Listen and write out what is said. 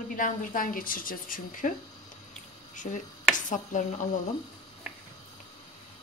Blender'dan geçireceğiz çünkü. Şöyle saplarını alalım.